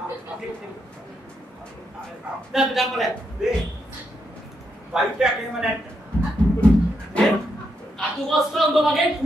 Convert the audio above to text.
දැන් පිටන් පලයන්. මේ බයිට් එකක් එහෙම නැද්ද? නේ? අතු කොස්ස උඹ මගේ.